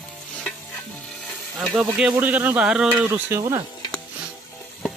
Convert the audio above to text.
ଆଗୁଆ ପକେଇବାକୁ ପଡ଼ୁଛି, କାରଣ ବାହାରେ ରୋଷେଇ ହେବ ନା।